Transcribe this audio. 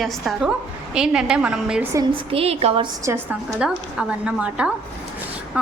చేస్తారు. ఏంటంటే మనం మెడిసిన్స్కి కవర్స్ చేస్తాం కదా, అవన్నమాట.